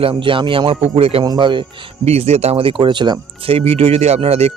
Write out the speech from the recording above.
যে আমি আমার পুকুরে কেমনভাবে বীজ দিয়ে তামাদি করেছিলাম। সেই ভিডিও যদি আপনারা দেখতে